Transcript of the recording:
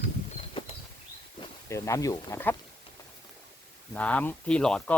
เติมน้ำอยู่นะครับ น้ำที่หลอดก็